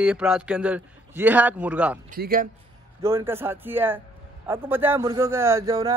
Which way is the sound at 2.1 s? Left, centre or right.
Right.